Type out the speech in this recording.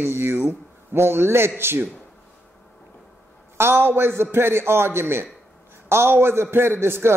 You won't let you. Always a petty argument. Always a petty discussion.